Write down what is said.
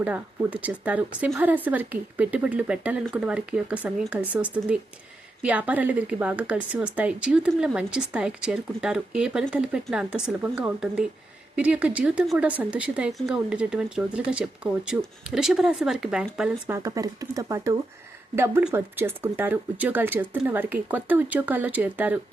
కూడా పూర్తి చేస్తారు. సింహరాశి వారికి పెట్టుబడులు పెట్టాలనుకున్న వారికి యొక్క సమయం కలిసి వస్తుంది. వ్యాపారాలు వీరికి బాగా కలిసి వస్తాయి. జీవితంలో మంచి స్థాయికి చేరుకుంటారు. ఏ పని తలపెట్టినా అంత సులభంగా ఉంటుంది. వీరి యొక్క జీవితం కూడా సంతోషదాయకంగా ఉండేటటువంటి రోజులుగా చెప్పుకోవచ్చు. వృషభ రాశి వారికి బ్యాంక్ బ్యాలెన్స్ బాగా పెరగడంతో పాటు డబ్బును పొదుపు చేసుకుంటారు. ఉద్యోగాలు చేస్తున్న వారికి కొత్త ఉద్యోగాల్లో చేరుతారు.